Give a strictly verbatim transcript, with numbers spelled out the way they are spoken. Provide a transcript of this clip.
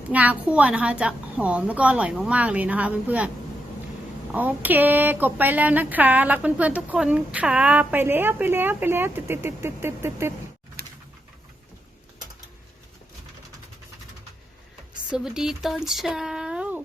งาคั่วนะคะ จะหอมแล้วก็อร่อยมากๆเลยนะคะเพื่อนๆ โอเค กบไปแล้วนะคะ รักเพื่อนๆทุกคนค่ะ ไปแล้วไปแล้วไปแล้วติดติดติดติดติดติดติด สวัสดีตอนเช้า